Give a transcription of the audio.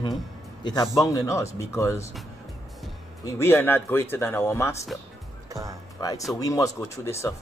It abound in us because we are not greater than our master. Right? So we must go through this suffering.